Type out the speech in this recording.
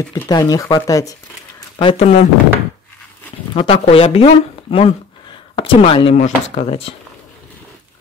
Питания хватать. Поэтому вот такой объем, он оптимальный, можно сказать.